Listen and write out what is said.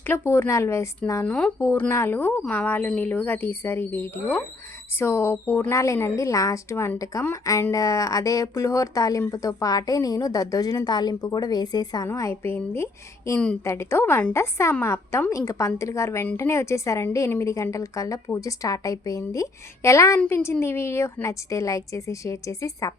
పూర్ణాలు వేస్తున్నాను. పూర్ణాలు మా వాళ్ళు నిలువుగా తీశారు ఈ వీడియో. సో పూర్ణాలేనండి లాస్ట్ వంటకం. అండ్ అదే పులిహోర తాలింపుతో పాటే నేను దద్దోజనం తాలింపు కూడా వేసేసాను, అయిపోయింది. ఇంతటితో వంట సమాప్తం. ఇంకా పంతులు గారు వెంటనే వచ్చేసారండి. 8 గంటల కల్లా పూజ స్టార్ట్ అయిపోయింది. ఎలా అనిపించింది ఈ వీడియో? నచ్చితే లైక్ చేసి, షేర్ చేసి.